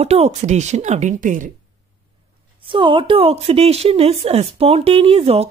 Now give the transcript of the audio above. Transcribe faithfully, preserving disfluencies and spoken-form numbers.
Auto oxidation அப்படின்னு பேரு. So auto oxidation is a spontaneous.